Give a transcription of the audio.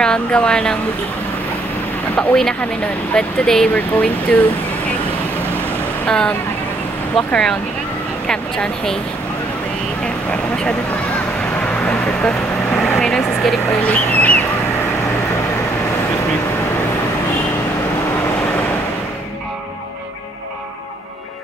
Around gawa ng pauwi na kami nun. But today we're going to walk around Camp John Hay. Eh, parang masyado. My nose is getting oily.